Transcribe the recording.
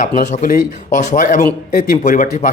আপনারা সকলেই অসহায় এবং এতিম পরিবারটির পাশে।